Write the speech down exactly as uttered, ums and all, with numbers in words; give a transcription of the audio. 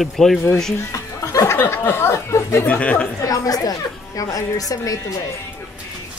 Play version? You're almost done. You're, almost, you're seven eighths away.